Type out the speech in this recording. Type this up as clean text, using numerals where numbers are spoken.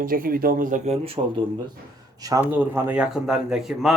Önceki videomuzda görmüş olduğumuz Şanlıurfa'nın yakınlarındaki.